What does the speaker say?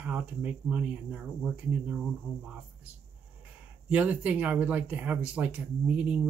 How to make money and they're working in their own home office. The other thing I would like to have is like a meeting.